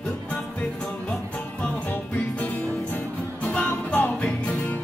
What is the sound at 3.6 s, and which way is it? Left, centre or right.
Music, left.